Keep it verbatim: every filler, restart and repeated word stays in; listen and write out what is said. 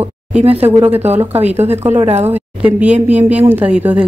Y me aseguro que todos los cabellitos decolorados estén bien, bien, bien untaditos del